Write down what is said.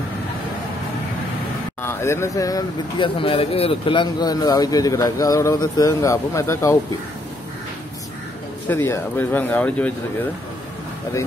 இது என்ன செய்யுங்க, வித்தியாசமாக இருக்குது. ஒரு கிழங்கு என்ன அவிச்சு வச்சுக்கிறாங்க, அதோட வந்து தேங்காப்பு மற்ற கவுப்பி. சரியா? அப்படி பாருங்க அவிச்சு வச்சிருக்குது. அது.